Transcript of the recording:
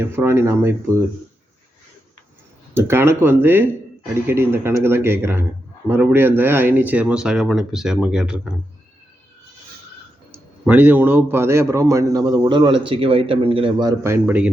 நெஃப்ரானின் அமைப்பு. இந்த கணக்கு வந்து அடிக்கடி இந்த கணக்கு தான் கேட்குறாங்க. மறுபடியும் அந்த அயனி சேர்மம் சகப்பிணைப்பு சேர்மம் கேட்டிருக்காங்க. மனித உணவு பாதை, அப்புறம் நமது உடல் வளர்ச்சிக்கு வைட்டமின்கள் எவ்வாறு பயன்படுகின்றன.